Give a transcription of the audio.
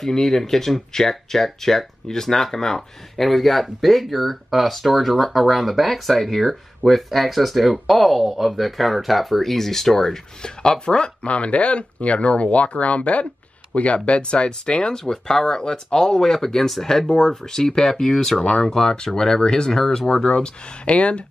You need in a kitchen, check, check, check. You just knock them out. And we've got bigger storage around the backside here with access to all of the countertop for easy storage. Up front, mom and dad, you got a normal walk around bed. We got bedside stands with power outlets all the way up against the headboard for CPAP use or alarm clocks or whatever, his and hers wardrobes, and